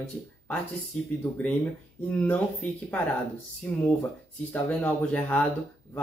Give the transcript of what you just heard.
Participe do Grêmio e não fique parado, se mova. Se está vendo algo de errado, vá.